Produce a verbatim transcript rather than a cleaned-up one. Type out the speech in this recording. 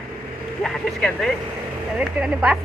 কি হাসিস কেন রে? একটুখানি বাস।